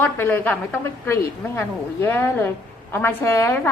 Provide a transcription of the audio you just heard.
ดไปเลยค่ะไม่ต้องไปกรีดไม่งั้นโหแย่เลย เอามาแชร์ให้ฟัง